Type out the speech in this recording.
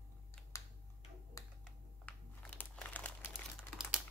(no speech)